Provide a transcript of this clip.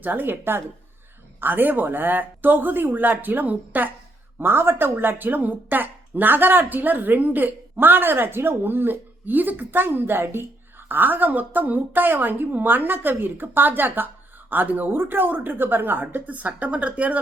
எட்டாது. அதே போல தொகுதி உள்ளாட்சியில முட்டை, மாவட்ட உள்ளாட்சியில முட்டை, நகராட்சியில 2, மாநகராட்சியில 1. இதுக்கு தான் இந்த அடி. ஆக மொத்தம் முட்டாய வாங்கி மண்ண கவி இருக்கு பாஜக. அதுங்க உருட்டுற உருட்டு இருக்கு பாருங்க. அடுத்து சட்டமன்ற தேர்தல்.